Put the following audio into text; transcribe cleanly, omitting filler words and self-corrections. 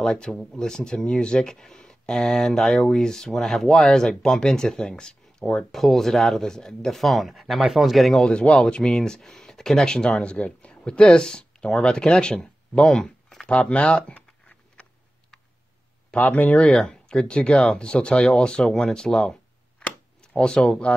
I like to listen to music, and I always, when I have wires, I bump into things, or it pulls it out of the phone. Now, my phone's getting old as well, which means the connections aren't as good. With this, don't worry about the connection. Boom. Pop them out. Pop them in your ear. Good to go. This will tell you also when it's low. Also,